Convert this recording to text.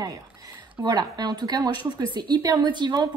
Voilà, et en tout cas moi je trouve que c'est hyper motivant.